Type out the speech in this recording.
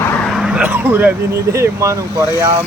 உறவினிலே மனம் குறையாம.